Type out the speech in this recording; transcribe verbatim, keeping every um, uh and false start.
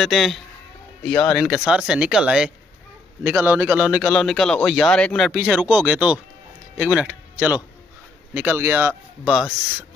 देते हैं। यार इनके सर से निकल आए, निकल आओ निकल आओ निकल आओ निकल आओ। ओ यार एक मिनट पीछे रुकोगे तो, एक मिनट, चलो निकल गया बस।